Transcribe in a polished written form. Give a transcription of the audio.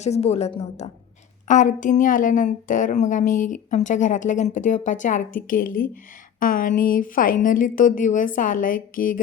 बोलत नव्हता. आरतीने आल्यानंतर मग आम्ही आमच्या घरातल्या गणपती बाप्पाची आरती केली आणि फायनली तो दिवस आला आहे की.